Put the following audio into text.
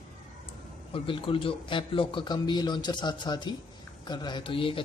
और बिल्कुल जो ऐप लॉक का काम भी ये लॉन्चर साथ साथ ही कर रहा है। तो ये एक